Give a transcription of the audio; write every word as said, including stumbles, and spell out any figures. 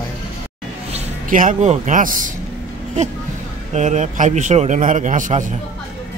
के खाएको घाँस? र फाइभ स्टार होटलमा आएर घाँस खान्छ।